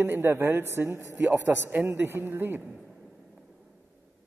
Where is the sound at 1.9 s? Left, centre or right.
Right.